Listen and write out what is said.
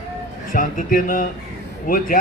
शांततेनं व ज्या.